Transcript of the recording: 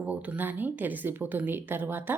అవుతుందా అని తెలిసిపోతుంది. తర్వాత.